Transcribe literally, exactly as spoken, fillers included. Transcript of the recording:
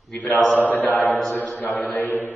Vybral sa teda aj Jozef z Galilei.